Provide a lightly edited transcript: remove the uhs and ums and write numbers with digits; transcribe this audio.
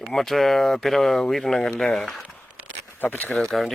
மற்ற பிற உயிரினங்களில் தப்பிச்சுக்கிறதுக்காண்டி.